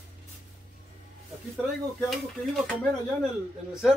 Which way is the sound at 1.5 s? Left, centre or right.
Centre.